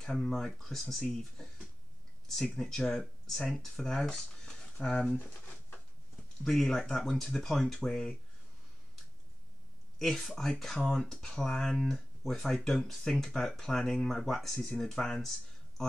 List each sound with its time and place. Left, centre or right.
0.1 s speech: centre
5.1 s pigeon: left
6.4 s speech: centre
9.9 s speech: centre